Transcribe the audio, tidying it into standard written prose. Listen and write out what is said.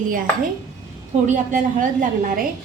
आहे. थोडी आपल्याला हळद लागणार आहे.